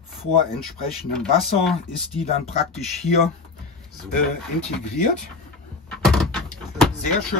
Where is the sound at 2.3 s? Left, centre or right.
Centre.